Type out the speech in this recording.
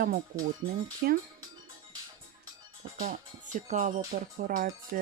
Прямокутненькі. Така цікава перфорація.